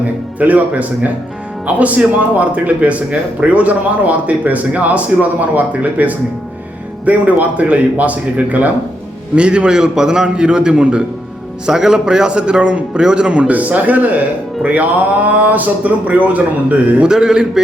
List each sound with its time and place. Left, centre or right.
0.3 s speech: right
9.3 s a man's voice: right
11.6 s a man's voice: centre
13.5 s speech: right
17.1 s a man's voice: centre